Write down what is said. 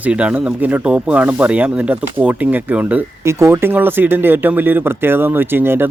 സീഡാണ്. നമുക്കിതിന്റെ top കാണുമ്പോൾ അറിയാം, ഇതിന്റെ അകത്ത് കോട്ടിംഗ് ഒക്കെ ഉണ്ട്. ഈ കോട്ടിംഗ് ഉള്ള സീഡിന്റെ ഏറ്റവും വലിയൊരു പ്രത്യേകത എന്ന് വെച്ച് കഴിഞ്ഞാൽ അതിന്റെ